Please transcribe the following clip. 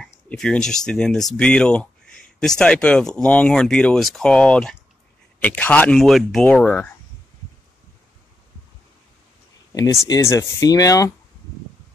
If you're interested in this beetle, this type of longhorn beetle is called a cottonwood borer. And this is a female.